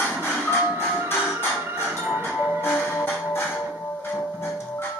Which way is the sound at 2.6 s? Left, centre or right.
Left.